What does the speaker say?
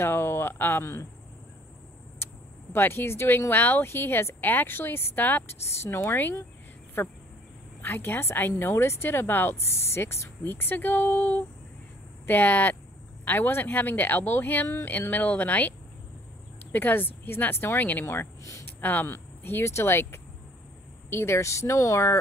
So, but he's doing well. He has actually stopped snoring for, I guess I noticed it about 6 weeks ago that I wasn't having to elbow him in the middle of the night because he's not snoring anymore. He used to like either snore.